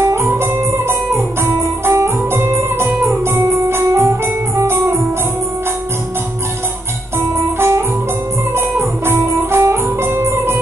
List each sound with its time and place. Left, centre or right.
0.0 s guitar: right
3.0 s music: right
7.2 s guitar: right
8.5 s music: right